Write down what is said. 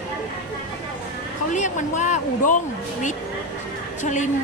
เขาเรียกมันว่าอูด้ง with shrimp.